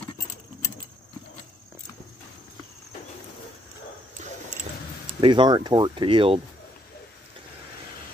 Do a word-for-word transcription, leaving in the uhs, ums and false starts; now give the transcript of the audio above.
These aren't torqued to yield.